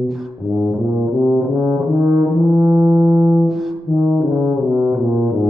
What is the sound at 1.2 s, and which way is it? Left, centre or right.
Brass instrument, centre.